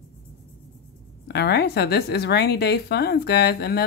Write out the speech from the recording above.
All right, so this is Rainy Day Funds, guys.